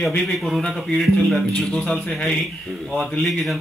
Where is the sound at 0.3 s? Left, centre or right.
Centre.